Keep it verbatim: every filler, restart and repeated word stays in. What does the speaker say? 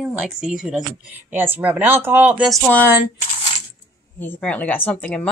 Likes these, who doesn't? He had some rubbing alcohol at this one. He's apparently got something in mind.